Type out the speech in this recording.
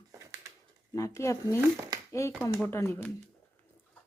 নাকি আপনি এই কম্বোটা নেবেন?